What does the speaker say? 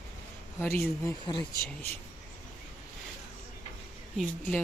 Різних речей. І для